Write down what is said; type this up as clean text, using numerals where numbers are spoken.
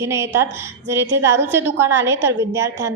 येतात. जर येथे दारूचे दुकान आले तर विद्यार्थ्यांना.